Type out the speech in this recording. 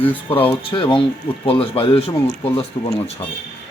Release করা হচ্ছে এবং উৎপল দাস বাইরে এসে এবং উৎপল দাস তুফানগঞ্জ ছাড়ো।